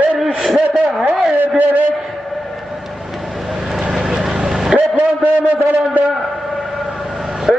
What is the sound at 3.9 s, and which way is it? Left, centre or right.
Vehicle, centre.